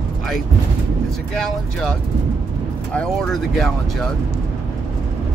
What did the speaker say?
It's a gallon jug. I ordered the gallon jug.